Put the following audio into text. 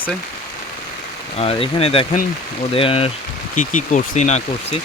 আর এখানে দেখেন ওদের কি কি করছি না করছি।